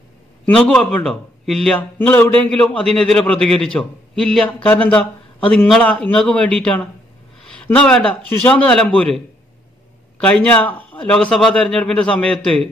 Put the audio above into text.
നിങ്ങൾക്ക് കുഴപ്പമുണ്ടോ? ഇല്ല. നിങ്ങൾ എവിടെയെങ്കിലും അതിനെതിരെ പ്രതികരിച്ചോ? ഇല്ല. കാരണം എന്താ? അത് നിങ്ങൾക്ക് വേണ്ടിയിട്ടാണ്. എന്നാ വേണ്ട, സുശാന്ത് നിലമ്പൂര് കഴിഞ്ഞ ലോക്സഭാ തെരഞ്ഞെടുപ്പിന്റെ സമയത്ത്